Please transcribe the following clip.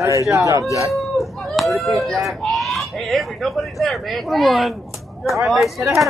Hey, good job, Jack. Way to be, Jack. Hey, Avery, nobody's there, man. 1-1. All right, Mace, get ahead.